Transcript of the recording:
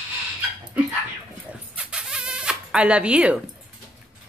I love you.